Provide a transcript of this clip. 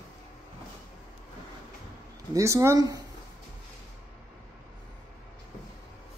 This one.